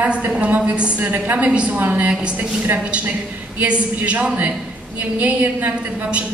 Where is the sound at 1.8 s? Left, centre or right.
Right.